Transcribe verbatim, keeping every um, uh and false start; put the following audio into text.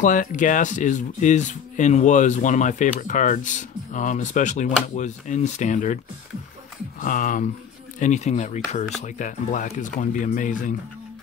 Ghast is, is and was one of my favorite cards, um, especially when it was in Standard. Um, anything that recurs like that in black is going to be amazing.